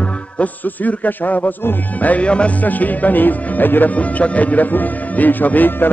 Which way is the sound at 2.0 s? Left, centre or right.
Left.